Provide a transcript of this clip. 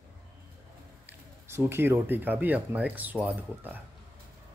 सूखी रोटी का भी अपना एक स्वाद होता है।